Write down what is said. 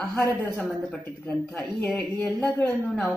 ಆಹಾರದ ಸಂಬಂಧಪಟ್ಟಿದ್ದ ಗ್ರಂಥ, ಈ ಎಲ್ಲಗಳನ್ನು ನಾವು.